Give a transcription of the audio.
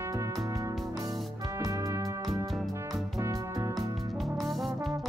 (no speech)